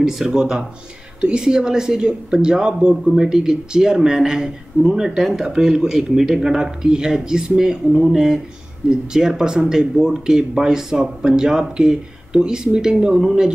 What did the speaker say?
सरगोधा। तो इसी हवाले से जो पंजाब बोर्ड कमेटी के चेयरमैन हैं, उन्होंने 10 अप्रैल को एक मीटिंग कंडक्ट की है, जिसमें उन्होंने चेयरपर्सन थे बोर्ड के 22 ऑफ पंजाब के। तो इस मीटिंग में उन्होंने।